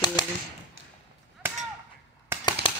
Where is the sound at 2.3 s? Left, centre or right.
Centre.